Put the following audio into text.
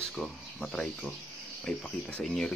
Ko, matry ko, maipakita sa inyo.